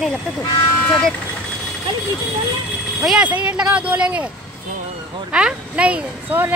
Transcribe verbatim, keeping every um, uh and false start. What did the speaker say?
नहीं लगता तू दूसरा देख। भैया सही रेट लगाओ, दो लेंगे। हाँ नहीं सौ।